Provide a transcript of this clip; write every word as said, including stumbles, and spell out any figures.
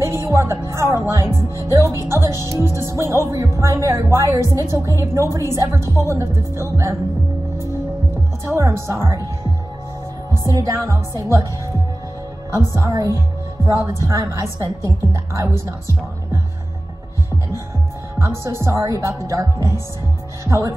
Maybe you are the power lines, and there will be other shoes to swing over your primary wires, and it's okay if nobody's ever tall enough to fill them. I'll tell her I'm sorry. I'll sit her down, I'll say, look, I'm sorry for all the time I spent thinking that I was not strong enough. And I'm so sorry about the darkness, how it